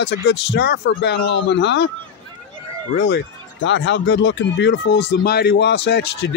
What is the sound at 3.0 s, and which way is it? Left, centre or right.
Speech, left.